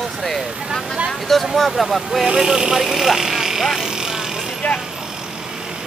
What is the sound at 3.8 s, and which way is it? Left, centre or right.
Vehicle, centre.